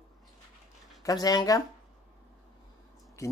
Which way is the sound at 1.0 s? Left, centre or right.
Centre.